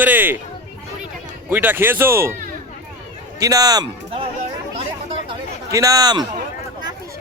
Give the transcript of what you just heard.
রে কুইটা খেয়েছো? কি নাম? কি নাম?